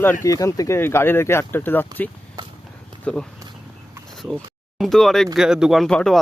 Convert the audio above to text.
আর কি এখান থেকে গাড়ি রেখে হাঁটতে হাঁটতে যাচ্ছি। তো কিন্তু অনেক দোকানপাটও।